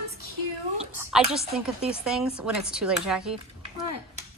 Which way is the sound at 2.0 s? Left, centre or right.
Centre.